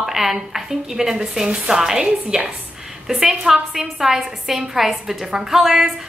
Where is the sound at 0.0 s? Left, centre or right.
Centre.